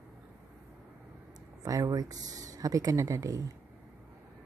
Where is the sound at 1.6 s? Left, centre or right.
Right.